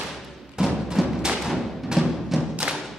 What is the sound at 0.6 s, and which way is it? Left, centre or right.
Music, centre.